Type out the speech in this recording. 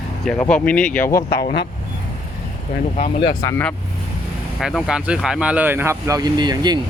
เกี่ยวกับพวกมินิเกี่ยวกับพวกเต่านะครับ เพื่อให้ลูกค้ามาเลือกสรรนะครับ ใครต้องการซื้อขายมาเลยนะครับ เรายินดีอย่างยิ่ง